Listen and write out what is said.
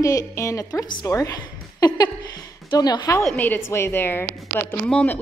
It in a thrift store. Don't know how it made its way there, but the moment